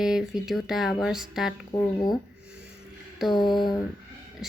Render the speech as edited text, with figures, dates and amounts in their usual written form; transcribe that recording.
ভিডিওটা আবার স্টার্ট করব। তো।